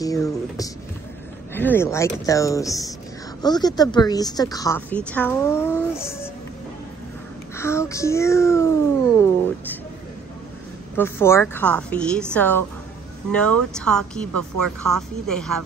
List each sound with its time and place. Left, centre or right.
0.0 s a woman's voice: centre
7.5 s a woman's voice: centre
11.0 s a woman's voice: centre